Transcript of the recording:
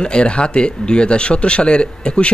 এর হাতে 2017 সালের 21শে।